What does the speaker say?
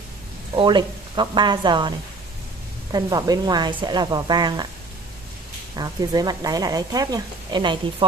Ô lịch góc 3 giờ này. Thân vỏ bên ngoài sẽ là vỏ vàng ạ. Đó, phía dưới mặt đáy là đáy thép nha. Em này thì form.